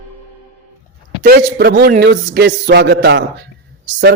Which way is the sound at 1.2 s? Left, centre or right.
Right.